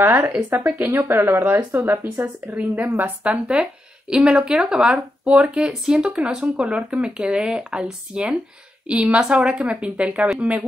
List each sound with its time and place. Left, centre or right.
0.0 s speech: right